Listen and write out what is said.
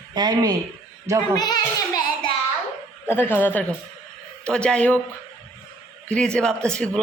হ্যাঁ মেয়ে, যাও খাও, তাড়াতাড়ি খাও, তাড়াতাড়ি খাও। তো যাই হোক, ফ্রিজে ভাবতেছি।